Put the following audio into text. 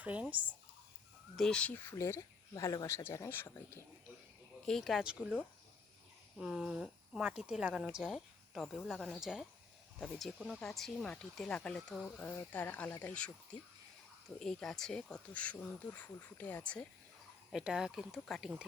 Friends, দেশি ফুলের ভালোবাসা জানাই সবাইকে। এই গাছগুলো মাটিতে লাগানো যায়, টবেও লাগানো যায়, তবে যে কোনো গাছই মাটিতে লাগালে তো তার আলাদাই শক্তি। তো এই গাছে কত সুন্দর ফুল ফুটে আছে, এটা কিন্তু কাটিং থেকে।